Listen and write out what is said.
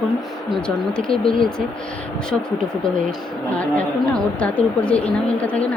জন্ম থেকেই বেরিয়েছে সব ফুটো ফুটো হয়ে। আর এখন না ওর দাঁতের উপর যে এনামেলটা থাকে না।